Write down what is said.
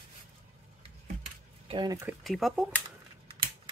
Go in a quick debubble.